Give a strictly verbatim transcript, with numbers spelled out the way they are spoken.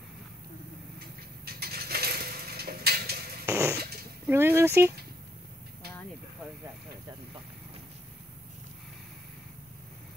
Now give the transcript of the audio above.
Really, Lucy? Well, I need to close that so it doesn't bother.